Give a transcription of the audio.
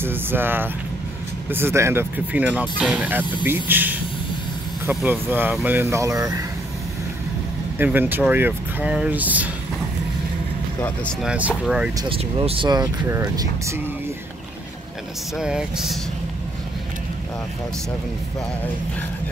This is the end of Caffeine and Octane at the beach. A couple of $1 million inventory of cars. Got this nice Ferrari Testarossa, Carrera GT, NSX, 575.